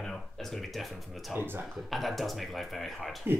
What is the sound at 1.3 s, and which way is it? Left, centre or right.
Speech, right.